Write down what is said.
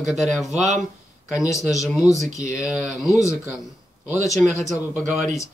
Благодаря вам, конечно же, музыке, музыка. Вот о чем я хотел бы поговорить.